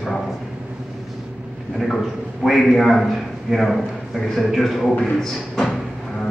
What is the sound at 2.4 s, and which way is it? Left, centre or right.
A man's voice, centre.